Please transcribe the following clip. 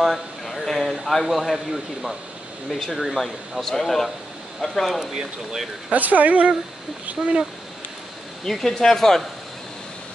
And I will have you a key tomorrow. Make sure to remind me. I'll sort that out. I probably won't be in until later. That's fine, whatever. Just let me know. You kids have fun.